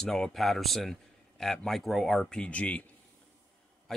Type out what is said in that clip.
Noah Patterson at MicroRPG. I